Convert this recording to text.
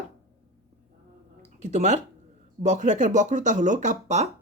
কি তোমার বক্ররেখার বক্রতা হলো কাপ্পা।